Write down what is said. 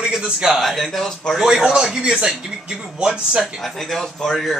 In the sky. I think that was part of your, Wait, hold on. Give me a second. Give me 1 second. I think that was part of your.